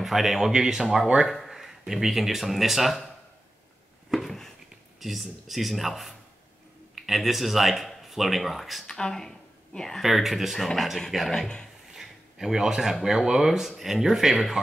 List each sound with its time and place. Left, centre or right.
0.0 s speech: centre
4.1 s a sound: centre
5.0 s speech: centre
8.8 s speech: centre
10.0 s speech: centre
11.9 s a sound: centre
13.0 s speech: centre